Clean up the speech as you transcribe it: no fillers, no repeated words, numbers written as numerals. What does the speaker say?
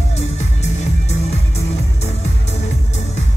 (no speech)